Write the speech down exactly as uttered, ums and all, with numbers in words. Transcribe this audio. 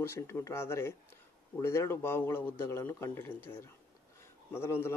Centimetre ಆದರೆ ಉಳಿದೆರಡು ಬಾಹುಗಳ ಉದ್ದಗಳನ್ನು ಕಂಡುಹಿಡಿ ಅಂತ ಹೇಳಿದ್ರು. ಮೊದಲೊಂದು.